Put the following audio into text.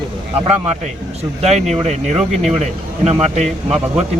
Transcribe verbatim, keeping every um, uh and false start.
આપણા માટે શુભદાયી નીવડે, નિરોગી નીવડે, એના માટે મા ભગવતી.